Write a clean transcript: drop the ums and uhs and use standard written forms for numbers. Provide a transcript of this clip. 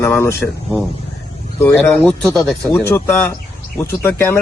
না মানুষের। তো এটা এবং উচ্চতা দেখছো? উচ্চতা ক্যামেরা।